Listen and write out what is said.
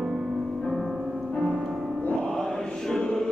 Why should